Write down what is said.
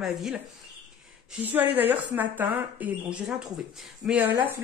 Ma ville. J'y suis allée d'ailleurs ce matin et bon, j'ai rien trouvé. Mais là,